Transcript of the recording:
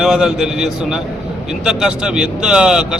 ధన్యవాదాలు తెలియజేస్తున్నా. ఇంత కష్టం, ఎంత.